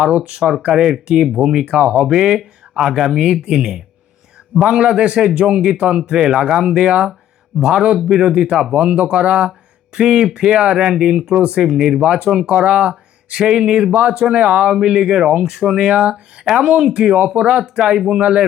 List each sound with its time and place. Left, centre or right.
0.7 s speech: centre
1.7 s speech: right
12.5 s speech: right